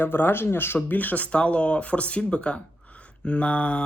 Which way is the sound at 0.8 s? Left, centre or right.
Left.